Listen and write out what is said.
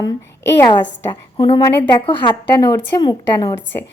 এই আওয়াজটা। হনুমানের দেখো হাতটা নড়ছে, মুখটা নড়ছে।